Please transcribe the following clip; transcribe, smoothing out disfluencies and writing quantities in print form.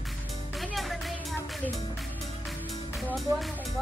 Ano yan, tanday yung hapilin? Tuwa-tuwa na kay.